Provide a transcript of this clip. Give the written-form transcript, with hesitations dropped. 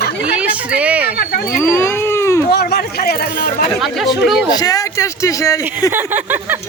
ইস রে, মাত্র শুরু। সেই টেস্টি সেই।